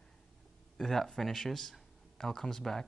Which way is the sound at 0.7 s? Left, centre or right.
Centre.